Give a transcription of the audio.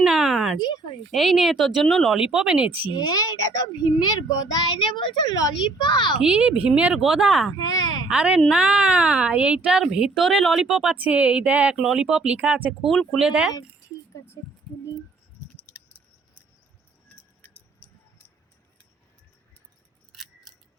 না, কি হয়েছে? এই নে তোর জন্য ললিপপ এনেছি। এটা তো ভীমের গদা এনে বলছো ললিপপ? কি ভীমের গদা? হ্যাঁ। আরে না, এইটার ভিতরে ললিপপ আছে। এই দেখ ললিপপ লেখা আছে, খুলে দেখ। হ্যাঁ, ঠিক আছে খুলি।